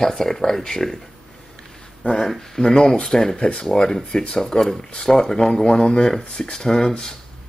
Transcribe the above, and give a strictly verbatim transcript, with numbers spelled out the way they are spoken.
Cathode ray tube. And the normal standard piece of wire didn't fit, so I've got a slightly longer one on there with six turns.